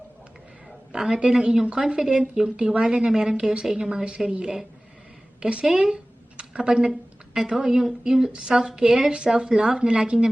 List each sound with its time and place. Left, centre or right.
0.9 s a woman's voice: centre